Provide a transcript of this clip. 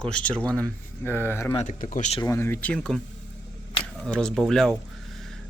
Також червоним герметик також червоним відтінком. Розбавляв.